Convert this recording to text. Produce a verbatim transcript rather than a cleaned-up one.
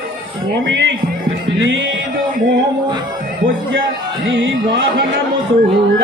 స్వామి, నీదు మోము బొజ్జ నీ వాహనము చూడ.